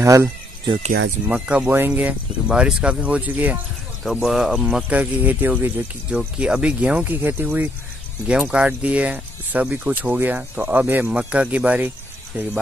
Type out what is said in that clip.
हल जो कि आज मक्का बोएंगे, क्योंकि बारिश काफ़ी हो चुकी है, तो अब मक्का की खेती होगी, जो कि अभी गेहूं की खेती हुई, गेहूं काट दिए, सभी कुछ हो गया, तो अब है मक्का की बारी।